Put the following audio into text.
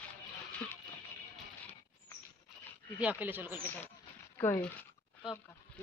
दीदी अकेले चल गई बेचारा। कहे। तब का।